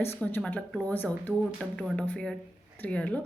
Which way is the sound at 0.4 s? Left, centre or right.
Centre.